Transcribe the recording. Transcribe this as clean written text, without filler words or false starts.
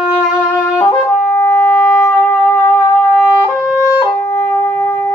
(no speech)